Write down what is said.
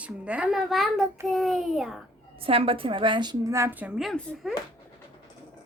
Şimdi. Ama ben bakıyorum. Sen batırma. Ben şimdi ne yapacağım biliyor musun?